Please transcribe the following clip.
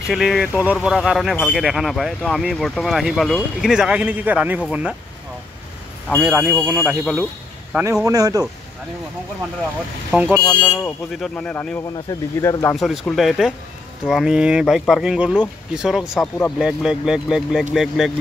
Actually তলৰ পৰা কাৰণে ভালকৈ দেখা নাপায়। তো আমি বৰ্তমান আহি পালোঁ। এইখিনি জেগাখিনি কি কয়, ৰাণী ভৱন না? আমি ৰাণী ভৱনত আহি পালোঁ। ৰাণী ভৱনে হয়তো শংকৰ ভাণ্ডাৰৰ অপজিটত মানে ৰাণী ভৱন আছে, বিকিদাৰ ডান্সৰ স্কুলটা ইয়াতে। তো আমি বাইক পাৰ্কিং কৰিলোঁ। কিশোৰক চা, পূৰা black black black black black black black.